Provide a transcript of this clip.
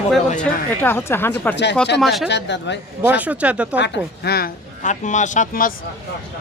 বলছে এটা হচ্ছে 100%। কত মাসে? 4 দাঁত ভাই। বয়স হচ্ছে 4 দাঁত, অল্প। হ্যাঁ, 8 মাস 7 মাস।